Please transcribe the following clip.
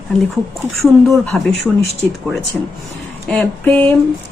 লেখক খুব সুন্দরভাবে সুনিশ্চিত করেছেন। প্রেম।